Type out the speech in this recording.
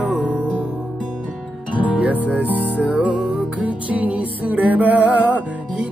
う。優しさを口にすれば。